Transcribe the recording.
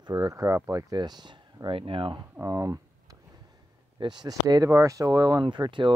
for a crop like this right now. It's the state of our soil and fertility.